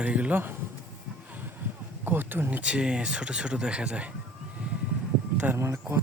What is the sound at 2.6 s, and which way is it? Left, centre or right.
Speech, centre.